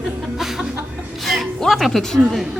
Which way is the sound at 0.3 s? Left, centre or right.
Centre.